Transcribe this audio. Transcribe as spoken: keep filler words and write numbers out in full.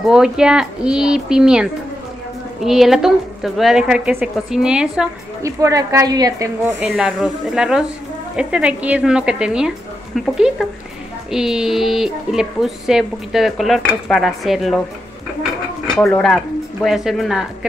Cebolla y pimiento y el atún. Entonces voy a dejar que se cocine eso. Y por acá yo ya tengo el arroz. El arroz, este de aquí es uno que tenía un poquito, y, y le puse un poquito de color pues para hacerlo colorado. Voy a hacer una